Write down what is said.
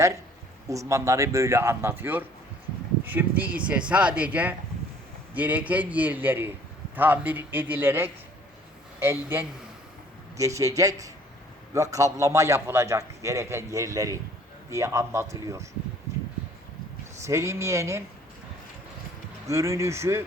Uzmanları böyle anlatıyor. Şimdi ise sadece gereken yerleri tamir edilerek elden geçecek ve kaplama yapılacak gereken yerleri diye anlatılıyor. Selimiye'nin görünüşü.